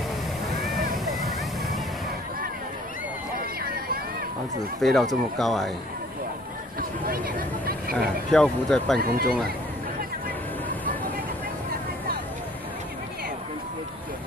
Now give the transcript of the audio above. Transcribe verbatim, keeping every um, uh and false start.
房子飞到这么高啊！啊，漂浮在半空中啊！